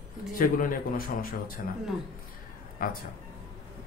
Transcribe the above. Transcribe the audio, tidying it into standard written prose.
সেগুলো নিয়ে কোনো সমস্যা হচ্ছে না? না। আচ্ছা।